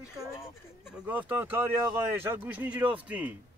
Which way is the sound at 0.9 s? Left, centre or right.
Centre.